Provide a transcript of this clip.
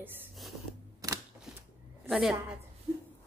Coba lihat. Sad.